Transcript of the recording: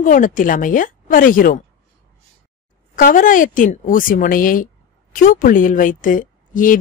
செங்கோணத்தில் அமைய வரைகிறோம். கவராயத்தின் ஊசி முனையை Q புள்ளியில் வைத்து.